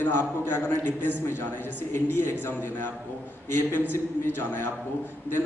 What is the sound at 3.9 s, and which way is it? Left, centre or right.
Speech, left.